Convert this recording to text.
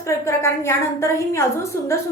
Subscribe करा, कारण यानंतरही मी अजून सुंदर.